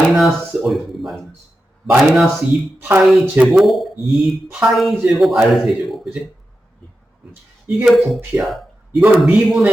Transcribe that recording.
마이너스, 어휴, 마이너스. 마이너스 2파이 제곱, 2파이 제곱 R 세제곱, 그지? 이게 부피야. 이걸 미분해.